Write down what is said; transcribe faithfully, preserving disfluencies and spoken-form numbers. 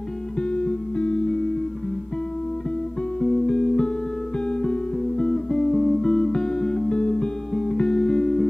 (no speech)